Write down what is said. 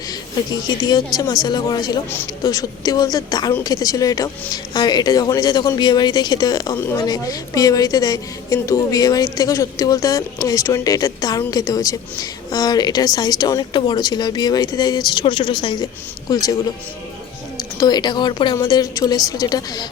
আর কী কী দিয়ে হচ্ছে মশলা করা ছিল। তো সত্যি বলতে দারুণ খেতে ছিল এটাও। আর এটা যখনই যায় তখন বিয়েবাড়িতে খেতে, মানে বিয়েবাড়িতে দেয়, কিন্তু বিয়েবাড়ির থেকেও সত্যি বলতে রেস্টুরেন্টে এটা দারুণ খেতে হয়েছে। আর এটার সাইজটা অনেকটা বড় ছিল, আর বিয়েবাড়িতে দেয় হচ্ছে ছোটো ছোটো সাইজে কুলচেগুলো। তো এটা খাওয়ার পরে আমাদের চলে এসেছিলো যেটা।